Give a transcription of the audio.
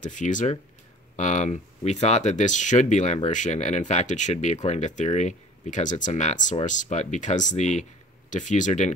Diffuser. We thought that this should be Lambertian, and in fact it should be according to theory because it's a matte source, but because the diffuser didn't